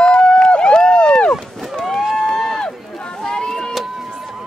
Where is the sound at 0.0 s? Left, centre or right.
Left.